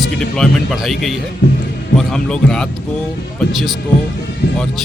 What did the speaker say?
इसकी डिप्लॉयमेंट बढ़ाई गई है और हम लोग रात को 25 को और।